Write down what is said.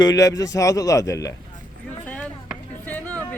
Köylüler bize sadıklar derler. Hüseyin abi.